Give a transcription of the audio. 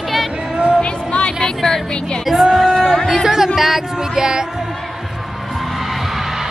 It's my Big Bird weekend. These are the bags we get.